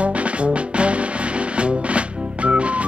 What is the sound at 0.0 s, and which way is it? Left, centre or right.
Music, right.